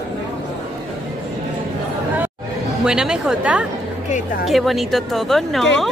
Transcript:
Bueno, MJ, ¿Qué tal? Qué bonito todo, ¿no?